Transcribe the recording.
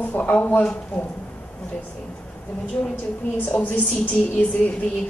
Our, oh, what I say? The majority of means of the city is the